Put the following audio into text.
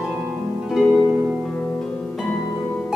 (no speech)